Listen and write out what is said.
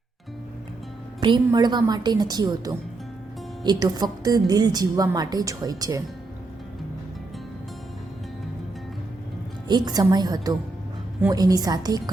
પ્રેમ મળવા માટે નથી હોતો, એ તો ફક્ત દિલ જીવવા માટે જ હોય છે. એક સમય હતો, હું એની સાથે.